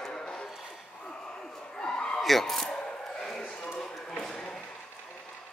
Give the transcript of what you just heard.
Heel.